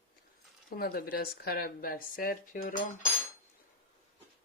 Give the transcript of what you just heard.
Buna da biraz karabiber serpiyorum.